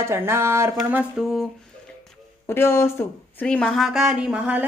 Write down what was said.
चरणार्पणमस्तु. उदयोस्तु. Shri Mahakali.